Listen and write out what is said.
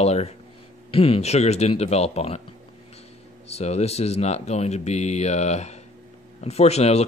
Sugars didn't develop on it. So this is not going to be, unfortunately, I was